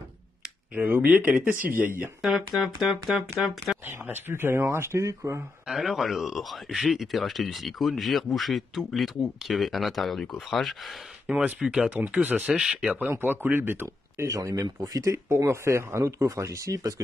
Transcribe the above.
J'avais oublié qu'elle était si vieille. Putain, putain, putain, putain, putain, putain. Il me reste plus qu'à aller en racheter, quoi. Alors, j'ai été racheter du silicone, j'ai rebouché tous les trous qu'il y avait à l'intérieur du coffrage. Il me reste plus qu'à attendre que ça sèche et après on pourra couler le béton. Et j'en ai même profité pour me refaire un autre coffrage ici parce que